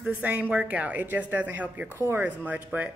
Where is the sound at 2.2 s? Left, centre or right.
Centre.